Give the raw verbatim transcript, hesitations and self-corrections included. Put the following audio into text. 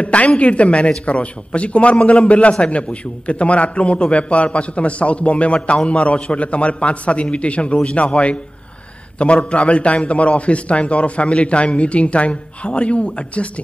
Time કેવી રીતે manage કરો છો? પછી કુમાર મંગલમ બિરલા સાહેબને પૂછ્યું કે તમારે આટલો મોટો વેપાર, પાછો તમે સાઉથ બોમ્બેમાં ટાઉનમાં રહો છો, એટલે તમારે પાંચ સાત ઇન્વિટેશન રોજના હોય, તમારો ટ્રાવેલ ટાઈમ, તમારો ઓફિસ ટાઈમ, તમારો family time, meeting time, how are you adjusting?